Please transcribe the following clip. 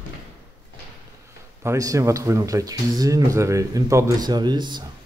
Par ici, on va trouver donc la cuisine. Vous avez une porte de service.